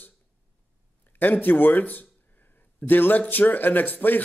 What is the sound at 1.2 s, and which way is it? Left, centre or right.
Speech, left.